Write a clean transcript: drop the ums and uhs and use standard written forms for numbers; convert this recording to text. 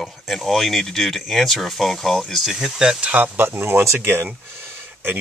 And all you need to do to answer a phone call is to hit that top button once again, and